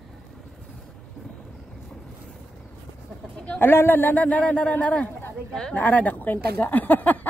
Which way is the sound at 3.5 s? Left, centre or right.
Left.